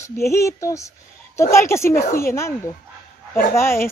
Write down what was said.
Viejitos. Total que así me fui llenando, ¿verdad?